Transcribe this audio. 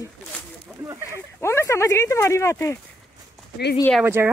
वो मैं समझ गई तुम्हारी बातें। प्लीज ये है वो जगह।